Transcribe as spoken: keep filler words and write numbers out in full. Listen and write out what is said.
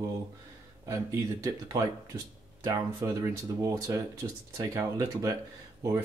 Will um, either dip the pipe just down further into the water just to take out a little bit, or if